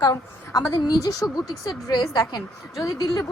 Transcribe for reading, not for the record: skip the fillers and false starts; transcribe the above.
কারণ আমাদের নিজস্ব বুটিক্সের ড্রেস দেখেন, যদি দিল্লি।